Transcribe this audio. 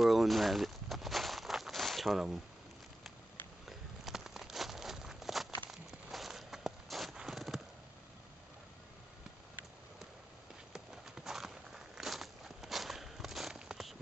Squirrel and rabbit. Ton of them.